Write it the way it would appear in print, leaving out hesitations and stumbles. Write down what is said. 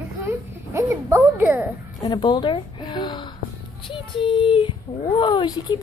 And a boulder. And a boulder? Chi-Chi! Whoa, she keeps